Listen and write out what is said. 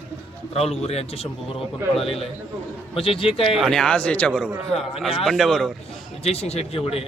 राहुल गोरे यांच्या शंभूबरोबर पण पळालेला आहे. म्हणजे जे काय आणि आज याच्याबरोबर, हा, आणि आज बंड्याबरोबर. जयसिंग शेठ घेवडे.